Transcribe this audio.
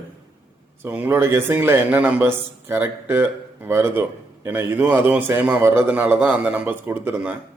So உங்களோட கெஸ்ஸிங்கில் என்ன numbers correct வருதோ, ஏன்னா இதுவும் அதுவும் சேமாக வர்றதுனால தான் அந்த நம்பர்ஸ் கொடுத்துருந்தேன்.